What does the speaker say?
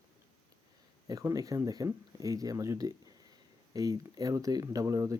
এখন এখানে দেখেন, এই যে আমরা যদি এই অ্যারোতে, ডাবল অ্যারোতে।